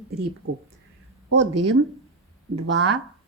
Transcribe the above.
Ріпку. 1, 2,